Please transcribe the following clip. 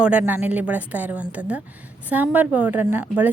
Powder ನಾನಿಲ್ಲಿ ಬಳಸ್ತಾ ಇರುವಂಥದ್ದು. ಸಾಂಬಾರು ಪೌಡ್ರನ್ನು ಬಳಸಿ.